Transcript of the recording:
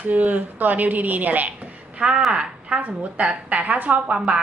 คือตัว New 3D เนี่ยแหละ ถ้าสมมุติแต่ถ้าชอบความบาง